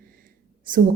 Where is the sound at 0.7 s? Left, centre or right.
Right.